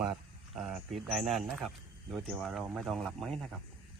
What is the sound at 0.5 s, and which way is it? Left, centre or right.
Speech, centre.